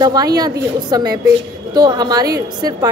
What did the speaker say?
दवाइयाँ दी उस समय पे। तो हमारी सिर्फ।